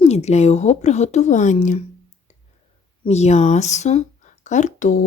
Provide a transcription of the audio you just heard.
Для його приготування: м'ясо, картопля.